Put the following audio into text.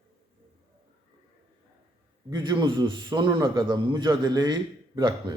Gücümüzün sonuna kadar mücadeleyi bırakmayacağız.